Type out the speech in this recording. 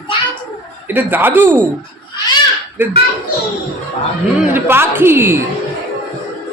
এটা দাদু, এটা পাখি।